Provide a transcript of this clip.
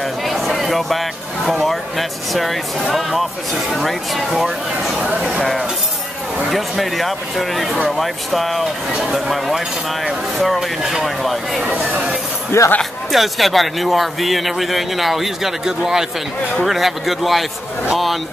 And go back, pull art necessary. Home office is great support. It gives me the opportunity for a lifestyle that my wife and I are thoroughly enjoying life. Yeah, this guy bought a new RV and everything. You know, he's got a good life, and we're going to have a good life on.